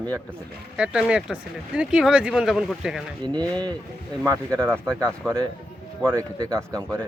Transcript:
মেয়ে একটা ছেলে। একটা মেয়ে একটা ছেলে। তিনি কিভাবে জীবনযাপন করতে এখানে? ইনি এই মাটি কাটা রাস্তায় কাজ করে, পরে খেতে কাজ কাম করে।